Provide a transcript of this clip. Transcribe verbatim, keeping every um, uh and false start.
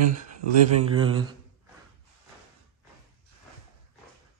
Living room.